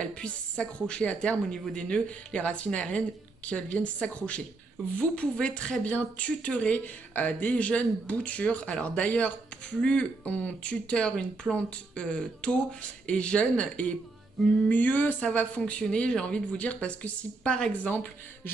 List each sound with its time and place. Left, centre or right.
0.0 s a woman's voice: left
6.8 s a woman's voice: left
14.7 s a woman's voice: left; by 17.7 s centre
17.8 s speech: left